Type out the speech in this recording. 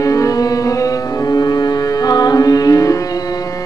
আমি।